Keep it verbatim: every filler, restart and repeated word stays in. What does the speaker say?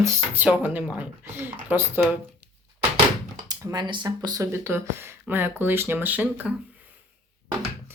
Цього немає. Просто в мене сам по собі то моя колишня машинка.